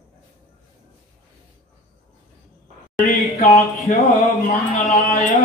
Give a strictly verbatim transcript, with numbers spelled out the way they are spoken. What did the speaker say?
काक्ष मंगलाय।